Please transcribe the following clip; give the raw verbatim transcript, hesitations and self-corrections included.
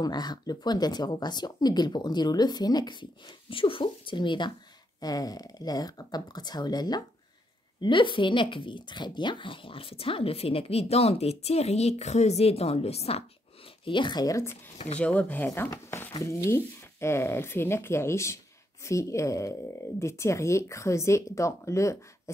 معاها le point d'interrogation، نقلبو نديرو le fennec vit. نشوفوا التلميذة آه لا طبقتها ولا لا. Le fennec vit, très bien، ها هي عرفتها. Le fennec vit dans des terriers creusés dans le sable. هي خيرت الجواب هذا باللي آه الفينك يعيش في آه des terriers creusés dans le.